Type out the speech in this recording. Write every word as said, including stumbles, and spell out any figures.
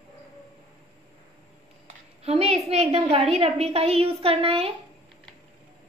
हमें इसमें एकदम गाढ़ी रबड़ी का ही यूज़ करना है।